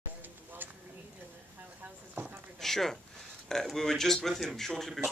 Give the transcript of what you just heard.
Walter Reed, and how's his recovery going? Sure. We were just with him shortly before.